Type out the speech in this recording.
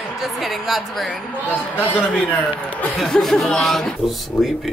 Just kidding, that's rude. That's going to be in our vlog. I was sleepy.